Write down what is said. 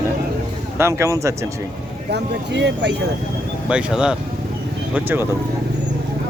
দাম কেমন চাচ্ছেন সেই? দাম চাচ্ছি 22,000। 22,000। হচ্ছে কত?